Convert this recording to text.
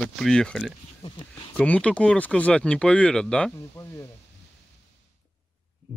Приехали. Кому такое рассказать, не поверят, да? Не поверят.